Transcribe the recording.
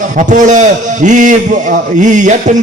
അപ്പോൾ ഈ ഏട്ടൻ.